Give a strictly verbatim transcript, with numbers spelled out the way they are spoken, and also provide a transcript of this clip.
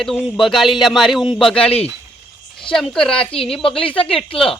તો ઊંઘ બગાડી લે, મારી ઊંઘ બગાડી. શેમ કે રાતી એની બગડી શકે એટલે.